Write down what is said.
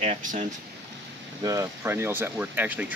Accent the perennials that we're actually